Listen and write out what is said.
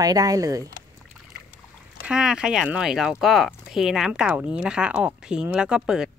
ว้ได้เลย ถ้าขยันหน่อยเราก็เทน้ำเก่านี้นะคะ ออกทิ้งแล้วก็เปิด